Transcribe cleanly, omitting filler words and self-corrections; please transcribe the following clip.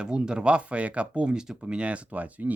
вундерваффе, яка повністю поміняє ситуацію. Ні.